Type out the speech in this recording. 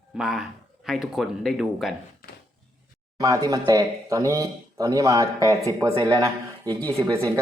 มาให้ทุกคนได้ดูกัน มาที่มันแตกตอนนี้มา 80%แล้วนะ อีก 20%